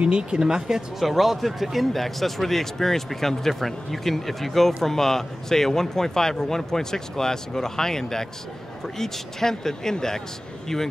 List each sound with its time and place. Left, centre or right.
0.0 s speech: right
0.4 s speech: centre
0.9 s speech: centre